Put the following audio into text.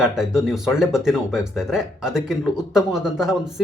ಕಾಡ್ತಾ ಇದ್ದು ನೀವು ಸೊಳ್ಳೆ ಬತ್ತಿನ ಉಪಯೋಗಿಸ್ತಾ ಇದ್ರೆ ಅದಕ್ಕಿಂತಲೂ ಉತ್ತಮವಾದಂತಹ ಒಂದು.